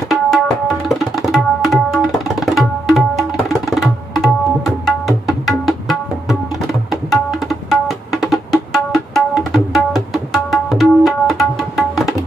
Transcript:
(no speech)